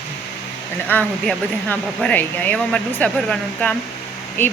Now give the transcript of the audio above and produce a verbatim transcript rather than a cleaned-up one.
અને આ સુધી આ બધા હાંભા ભરાઈ ગયા. એવામાં ડૂસા ભરવાનું કામ એ.